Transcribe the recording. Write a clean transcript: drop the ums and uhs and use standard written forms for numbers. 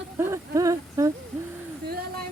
ซื้ออะไร